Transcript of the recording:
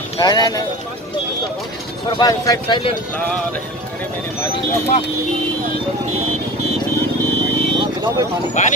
नहीं।